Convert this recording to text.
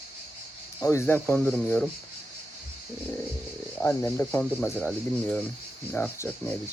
O yüzden kondurmuyorum. Annem de kondurmaz herhalde. Bilmiyorum ne yapacak ne edecek.